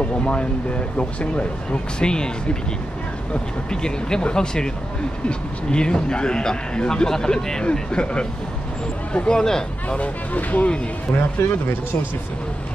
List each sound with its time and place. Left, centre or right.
0.0 s speech: left
3.8 s speech: left
5.7 s speech: left
9.4 s speech: centre
9.8 s speech: left
11.1 s speech: left